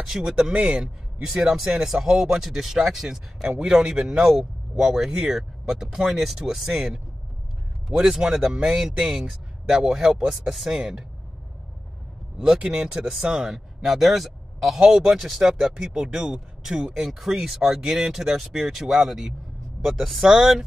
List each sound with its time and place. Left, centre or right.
0.0 s speech: centre
0.4 s speech: centre
8.0 s speech: centre
12.4 s speech: right